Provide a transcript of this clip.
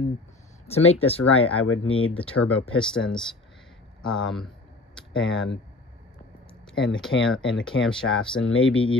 To make this right, I would need the turbo pistons and the camshafts, and maybe